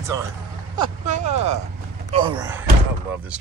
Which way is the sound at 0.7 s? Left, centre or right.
Right.